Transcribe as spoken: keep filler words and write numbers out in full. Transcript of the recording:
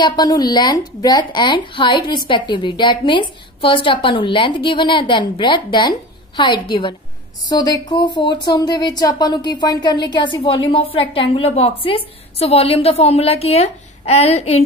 آپاں نوں length, breadth and height respectively. That means first آپاں نوں لینتھ گیون ہے، then breadth, then height given. So دیکھو، فورتھ سم دے وچ آپاں نوں کی فائنڈ کرن لئی کہیا سی؟ Volume of rectangular boxes. So volume the formula کی ہے؟ L۔